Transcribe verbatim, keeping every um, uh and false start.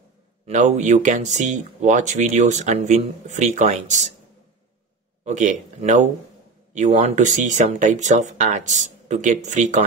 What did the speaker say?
Now you can see, watch videos and win free coins. Okay, now you want to see some types of ads to get free coins.